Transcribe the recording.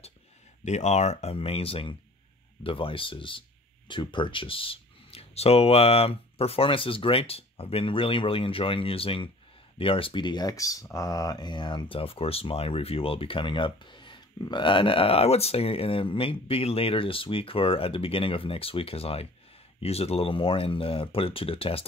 They are amazing devices to purchase. So performance is great. I've been really, really enjoying using the RSPdx, and of course my review will be coming up. And I would say maybe later this week or at the beginning of next week as I use it a little more and put it to the test.